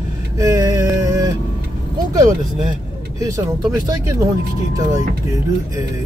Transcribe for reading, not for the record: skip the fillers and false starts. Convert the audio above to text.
今回はですね、弊社のお試し体験の方に来ていただいている、